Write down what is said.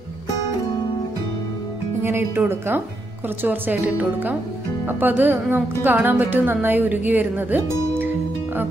ഇങ്ങനെ ഇട്ട് കൊടുക്കാം, കുറച്ച് കുറച്ചായിട്ട് ഇട്ട് കൊടുക്കാം. അപ്പോൾ അത് നമുക്ക് കാണാൻ പറ്റും നന്നായി ഉരുകി വരുന്നത്.